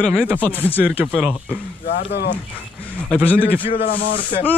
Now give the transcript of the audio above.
Veramente ha fatto un cerchio però. Guardalo. Hai presente che il giro della morte.